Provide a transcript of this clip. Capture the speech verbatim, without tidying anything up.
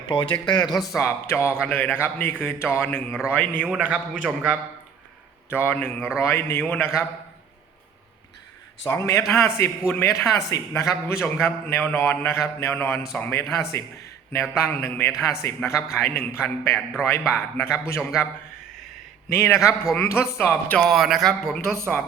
โปรเจคเตอร์ทดสอบจอกันเลยนะครับ นี่คือจอ ร้อย นิ้วนะครับคุณผู้ชมครับ จอ ร้อย นิ้วนะครับสองเมตรห้าสิบคูณเมตรห้าสิบนะครับคุณผู้ชมครับ แนวนอนนะครับ แนวนอนสองเมตรห้าสิบแนวตั้งหนึ่งเมตรห้าสิบนะครับ ขาย พันแปดร้อย บาทนะครับผู้ชมครับ นี่นะครับผมทดสอบจอนะครับ ผมทดสอบ